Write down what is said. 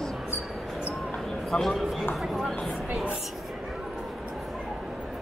Space.